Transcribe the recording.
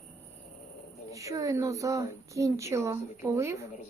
Щойно закінчила полив.